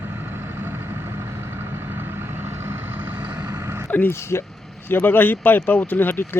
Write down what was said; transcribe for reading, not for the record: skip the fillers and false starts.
आणि हे बघा, ही पायपा उचलण्यासाठी.